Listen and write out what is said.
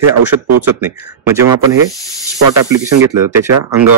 औषध पोहोचत नाही. मग जेव्हा आपण हे स्पॉट ॲप्लिकेशन घेतलं तर त्याच्या अंगावर.